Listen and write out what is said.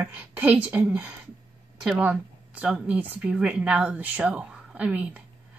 Paige and Tavon Dunk needs to be written out of the show. I mean,